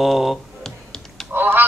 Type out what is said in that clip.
ဢေႃႈ ႁဝ်း